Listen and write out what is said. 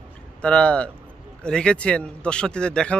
তারা রেখেছেন দর্শনার্থীদের দেখানোর।